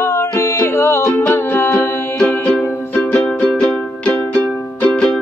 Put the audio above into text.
Story of my life.